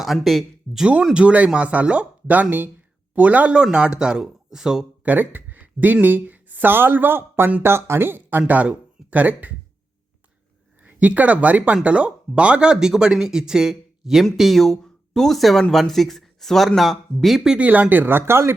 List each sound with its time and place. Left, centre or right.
0.0 s speech: centre
1.1 s speech: centre
5.0 s speech: right
10.8 s speech: right; by 17.6 s centre
17.6 s speech: right